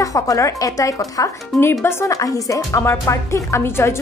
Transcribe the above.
সকলৰ এটাই কথা, নিৰ্বাচন আহিছে, আমাৰ প্ৰাৰ্থীক আমি জয়যুক্ত।